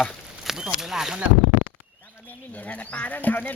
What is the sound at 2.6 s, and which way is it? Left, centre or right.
Speech, left.